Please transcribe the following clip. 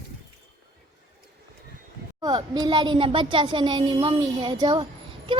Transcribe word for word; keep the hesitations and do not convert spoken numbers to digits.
બિલાડીના બચ્ચા છે ને એની મમ્મી છે, જો.